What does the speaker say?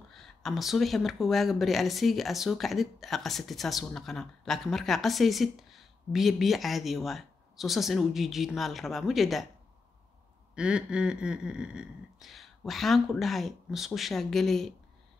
Ama subaxii markuu waaga bari alisayga aad soo kacdid, aa qasatid, saasuu naqanaa. Laakiin markaa qasaysid biyo biyo caadiya waay. Soo saas inuu ujiijiid maa la rabaa, mujeedaa? Waxaan ku dhahay musqushaa gelee.